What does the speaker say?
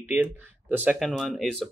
ETL. The second one is a